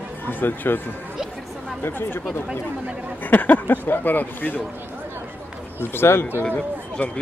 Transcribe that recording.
Зачетно. Я вообще ничего подобного не видел. Сколько парадов видел. Записали тоже, да?